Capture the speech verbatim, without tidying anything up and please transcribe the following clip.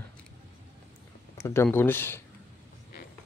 Peredam bonus.